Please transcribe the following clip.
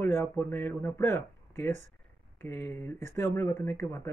Le va a poner una prueba, que es que este hombre va a tener que matar.